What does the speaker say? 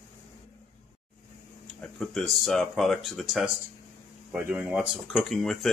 I put this product to the test by doing lots of cooking with it.